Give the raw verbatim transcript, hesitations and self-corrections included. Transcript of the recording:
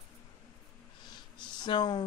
So.